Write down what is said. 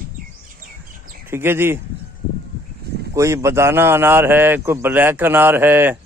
ठीक है जी। कोई बदाना अनार है, कोई ब्लैक अनार है।